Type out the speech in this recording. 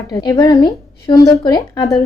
এবার আমি সুন্দর করে আদা।